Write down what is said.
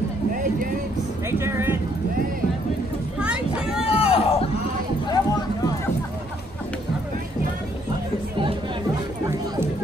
Hey, James. Hey, Jared. Hey. Hi, Jared.